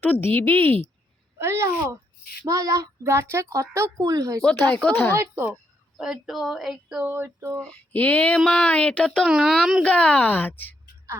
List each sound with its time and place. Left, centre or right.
0.0 s a woman's voice: left
1.4 s a child's voice: right
2.5 s child singing: right
3.1 s speech: right
4.9 s a woman's voice: left
5.1 s a child's voice: right
6.0 s speech: centre
7.0 s a child's voice: right
7.7 s a woman's voice: left
9.2 s speech: centre
9.8 s a woman's voice: centre